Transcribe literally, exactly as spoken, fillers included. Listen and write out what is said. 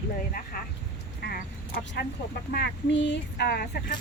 เลยนะคะ อ่าออปชั่นครบมาก ๆ มีอ่าสครับ